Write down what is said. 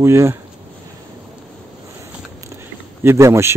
Ідемо ще.